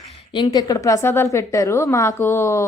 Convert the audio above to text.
ఇంకెక్కడ ప్రసాదాలు పెట్టారు. మాకు.